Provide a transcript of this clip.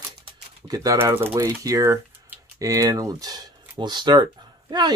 We'll get that out of the way here, and we'll start. Yeah,